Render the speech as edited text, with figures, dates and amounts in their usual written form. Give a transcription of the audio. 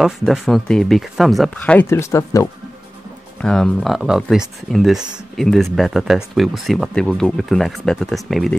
Definitely a big thumbs up. High tier stuff, no. Well, at least in this beta test, we will see what they will do with the next beta test. Maybe they